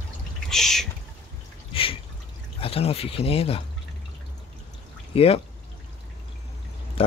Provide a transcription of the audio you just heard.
Shh. Shh. I don't know if you can hear that. Yep.